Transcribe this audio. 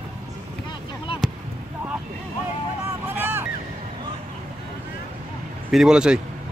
Pilih bola, coy.